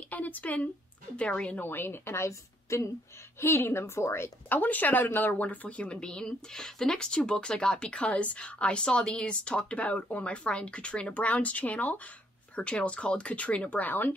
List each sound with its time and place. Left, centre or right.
0.1 s speech: left
1.6 s a woman's voice: left
3.3 s a woman's voice: left
4.5 s speech: left